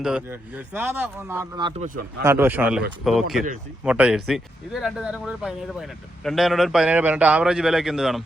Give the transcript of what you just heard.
സാധാ നാട്ടുപശുവാണ്. നാട്ടുപശുവാണല്ലേ? ഓക്കെ, മുട്ട ജേഴ്സി. ഇത് രണ്ടു നേരം കൂടി ഒരു 17-18. രണ്ടു നേരം ഒരു 17-18. ആവറേജ് വിലയൊക്കെ എന്ത് കാണും?